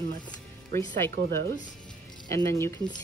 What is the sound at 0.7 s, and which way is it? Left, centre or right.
Speech, right.